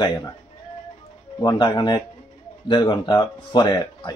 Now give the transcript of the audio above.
আয় না, ঘন্টা খানেক 1.5 ঘন্টা পরে আয়।